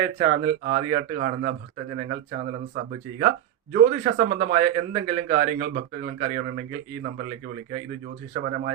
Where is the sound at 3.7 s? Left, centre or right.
Right.